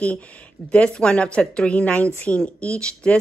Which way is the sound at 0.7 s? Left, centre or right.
Centre.